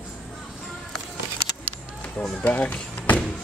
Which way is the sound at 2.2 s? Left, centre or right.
Left.